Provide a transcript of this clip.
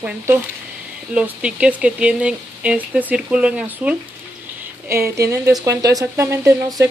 Cuento los tickets que tienen este círculo en azul. Tienen descuento, exactamente no sé.